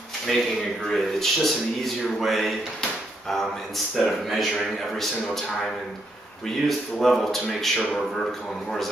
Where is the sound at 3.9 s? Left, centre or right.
Centre.